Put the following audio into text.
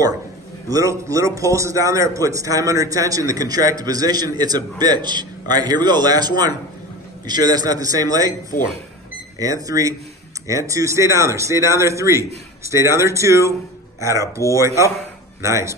Little pulses down there. It puts time under tension, the contracted position. It's a bitch. All right, here we go. Last one. You sure that's not the same leg? 4 and 3 and 2. Stay down there. Stay down there. 3. Stay down there. 2. Atta boy. Up. Nice.